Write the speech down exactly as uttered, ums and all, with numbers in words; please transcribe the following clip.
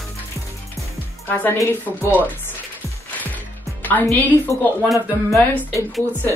Guys, I nearly forgot. I nearly forgot one of the most important